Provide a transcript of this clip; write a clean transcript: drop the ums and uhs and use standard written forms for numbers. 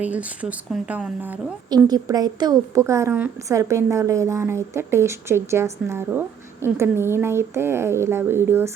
Reels చూసుకుంటూ ఉన్నారు. ఇంక ఇప్పుడైతే ఉప్పు కారం సరిపోయిందా లేదా అని అయితే టేస్ట్ చెక్ చేస్తున్నారు. ఇంకా నేనైతే ఇలా వీడియోస్.